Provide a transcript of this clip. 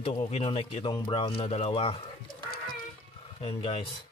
Dito ko kinonek itong brown na dalawa. Ayan guys.